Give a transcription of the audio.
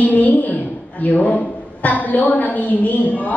Mini. Yun. Tatlo na mini.